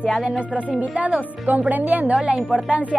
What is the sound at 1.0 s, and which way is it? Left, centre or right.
A woman's voice, right.